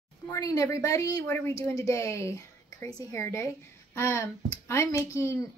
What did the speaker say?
Good morning, everybody. What are we doing today? Crazy hair day. I'm making